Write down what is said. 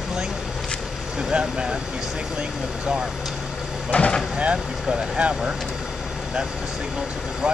Signaling to that man, he's signaling with his arm. But with his hand, he's got a hammer. That's to signal to the driver.